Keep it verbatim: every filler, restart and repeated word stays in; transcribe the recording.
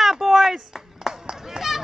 On, boys.